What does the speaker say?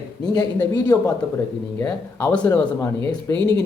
நீங்கள் இந்த வீடியோ பார்த்த பிறகு நீங்கள் அவசர அவசரமாக நீங்கள் ஸ்பெயினுக்கு.